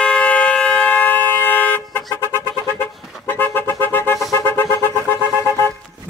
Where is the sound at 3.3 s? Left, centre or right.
Left.